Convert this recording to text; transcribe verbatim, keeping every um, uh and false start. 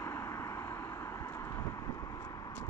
(no speech)